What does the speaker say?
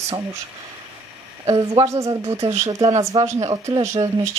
Sonusz. Warzazat był też dla nas ważny o tyle, że mieścił